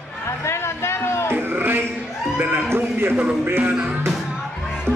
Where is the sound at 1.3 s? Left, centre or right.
Right.